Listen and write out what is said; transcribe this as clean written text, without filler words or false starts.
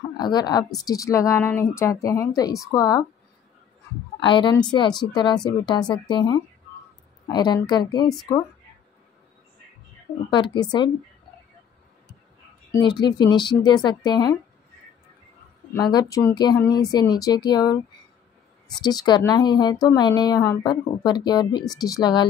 अगर आप स्टिच लगाना नहीं चाहते हैं तो इसको आप आयरन से अच्छी तरह से बिठा सकते हैं। आयरन करके इसको ऊपर की side neatly finishing दे सकते हैं। मगर चूँकि हमें इसे नीचे की ओर स्टिच करना ही है तो मैंने यहाँ पर ऊपर की ओर भी स्टिच लगा।